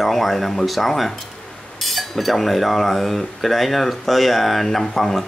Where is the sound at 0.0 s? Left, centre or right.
Centre.